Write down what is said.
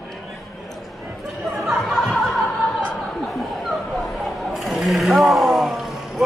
Oh.